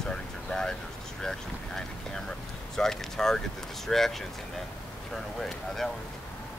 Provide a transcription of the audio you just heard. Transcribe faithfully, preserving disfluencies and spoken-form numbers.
Starting to arrive, there's distractions behind the camera, so I can target the distractions and then turn away. Now that was